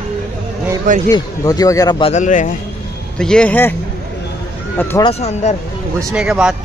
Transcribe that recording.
यहीं पर ही धोती वगैरह बदल रहे हैं। तो ये है, और थोड़ा सा अंदर घुसने के बाद।